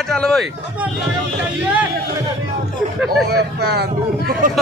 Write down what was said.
چل اوئے۔ اوئے بھین نوں۔